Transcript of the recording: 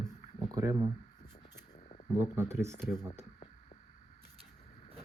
Окремо блок на 33 Вт.